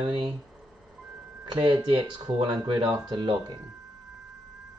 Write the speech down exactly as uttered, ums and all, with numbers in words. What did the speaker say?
Clear D X call and grid after logging.